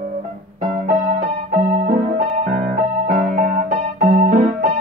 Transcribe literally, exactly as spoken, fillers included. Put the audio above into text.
(no speech)